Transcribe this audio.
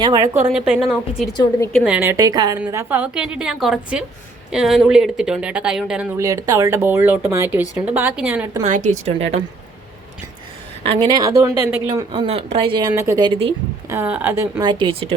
ഞാൻ വഴക്ക് പറഞ്ഞപ്പോൾ എന്നെ നോക്കി ചിരിച്ചുകൊണ്ട് നിൽക്കുന്നതാണ് കേട്ടോ ഈ കാണുന്നത്. അപ്പോൾ അവൾക്ക് വേണ്ടിയിട്ട് ഞാൻ കുറച്ച് നുള്ളി എടുത്തിട്ടുണ്ട് കേട്ടോ. കൈ കൊണ്ട് തന്നെ നുള്ളി എടുത്ത് അവളുടെ ബോളിലോട്ട് മാറ്റി വെച്ചിട്ടുണ്ട്. ബാക്കി ഞാനെടുത്ത് മാറ്റി വെച്ചിട്ടുണ്ട് കേട്ടോ. അങ്ങനെ അതുകൊണ്ട് എന്തെങ്കിലും ഒന്ന് ട്രൈ ചെയ്യാമെന്നൊക്കെ കരുതി അത് മാറ്റി വെച്ചിട്ടുണ്ട്.